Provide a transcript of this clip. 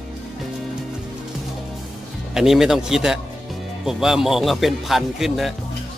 อันนี้ไม่ต้องคิดฮะ ผมว่ามองว่าเป็นพันขึ้นนะ